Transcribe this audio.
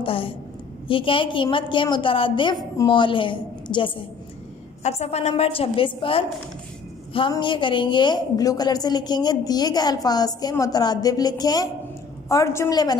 होता है। ये क्या है? कीमत के मुतरादिफ मोल है। जैसे अब सफ़ा नंबर 26 पर हम ये करेंगे, ब्लू कलर से लिखेंगे, दिए गए अल्फाज के मुतरादिफ लिखें और जुमले बनाएं।